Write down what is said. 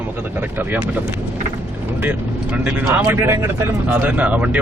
നമുക്കത് കറക്റ്റ് അറിയാൻ പറ്റത്തില്ല. വണ്ടി ഫ്രണ്ടിലൊരു ആ വണ്ടിയുടെ അങ്ങ് എടുത്താലും. അത് തന്നെ, ആ വണ്ടി.